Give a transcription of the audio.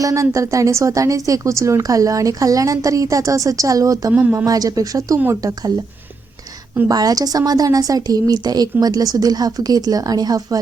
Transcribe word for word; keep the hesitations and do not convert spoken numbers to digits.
नंतर त्याने स्वतःनेच एक उचलून खाल्लं आणि खाल्ल्यानंतरही त्याचं असं चालू होतं, मम्मा, माझ्यापेक्षा तू मोठं खाल्लं. मग बाळाच्या समाधानासाठी मी त्या एकमधलं सुधील हाफ घेतलं आणि हाफवाला.